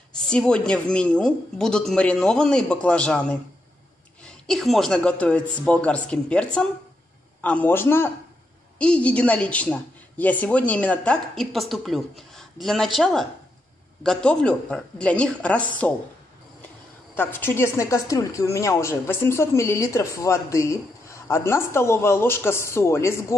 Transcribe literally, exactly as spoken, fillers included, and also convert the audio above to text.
Сегодня в меню будут маринованные баклажаны. Их можно готовить с болгарским перцем, а можно и единолично. Я сегодня именно так и поступлю. Для начала готовлю для них рассол. Так, в чудесной кастрюльке у меня уже восемьсот миллилитров воды, одна столовая ложка соли с